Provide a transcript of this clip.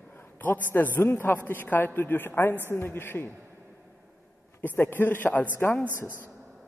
Trotz der Sündhaftigkeit, die durch Einzelne geschehen, ist der Kirche als Ganzes.